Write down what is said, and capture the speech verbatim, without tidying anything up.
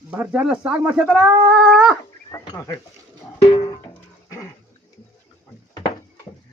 ಭರ್ಜರ್ಲ ಸಾಗ್ ಮಾಡ್ಸತ್ತಲ್ಲ.